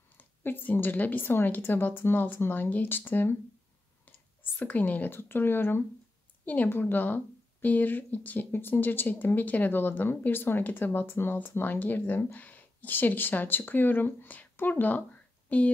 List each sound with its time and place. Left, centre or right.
0.2 s speech: left